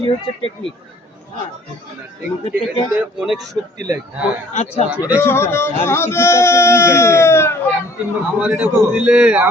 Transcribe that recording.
হচ্ছে টেকনিক। হ্যাঁ, মুখের থেকে অনেক শক্তি লাগে। আচ্ছা আচ্ছা, কিছুটা আছে। আর কিছুটা আছে easy। আমার এটা দিলে।